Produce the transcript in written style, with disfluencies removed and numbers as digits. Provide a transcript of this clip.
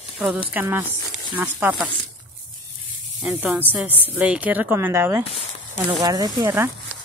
Produzcan más papas. Entonces leí que es recomendable, en lugar de tierra,